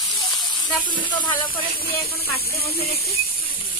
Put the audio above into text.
কুমড়া ফুলগুলো ভালো করে ধুয়ে এখন কাটতে বসে গেছি।